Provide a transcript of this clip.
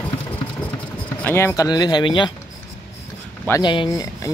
Anh em cần liên hệ mình nhá. Bán cho anh.